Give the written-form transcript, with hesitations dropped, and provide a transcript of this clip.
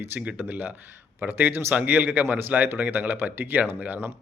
റീച്ചും കിട്ടുന്നില്ല. പ്രത്യേകിച്ചും സംഘികൾക്കൊക്കെ മനസ്സിലായി തുടങ്ങി തങ്ങളെ പറ്റിക്കുകയാണെന്ന്. കാരണം